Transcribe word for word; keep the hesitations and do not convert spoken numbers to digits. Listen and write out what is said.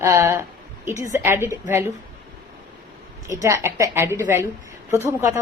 It is added value, এটা একটা added value. প্রথম কথা।